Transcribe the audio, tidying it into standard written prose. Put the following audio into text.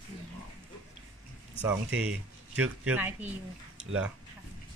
สองทีจึกจึก หลายทีอยู่ เหรอ ค่ะ